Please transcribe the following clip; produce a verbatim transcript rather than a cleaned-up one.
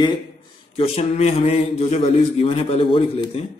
ये क्वेश्चन में हमें जो जो वैल्यूज गिवन है पहले वो लिख लेते हैं।